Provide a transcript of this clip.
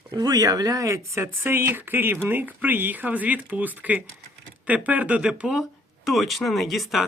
Виявляється, це їх керівник приїхав з відпустки. Тепер до депо точно не дістати.